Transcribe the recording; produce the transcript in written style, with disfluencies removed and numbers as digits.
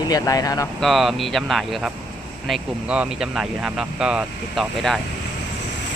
เรียสอะไรนะเนาะก็มีจำหน่ายอยู่ครับ ในกลุ่มก็มีจำหน่ายอยู่นะครับเนาะก็ติดต่อไปได้